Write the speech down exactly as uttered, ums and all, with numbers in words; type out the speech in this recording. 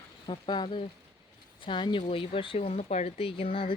പപ്പ അത് ചാഞ്ഞു പോയി. പക്ഷേ ഒന്ന് പഴുത്തിരിക്കുന്ന അത്.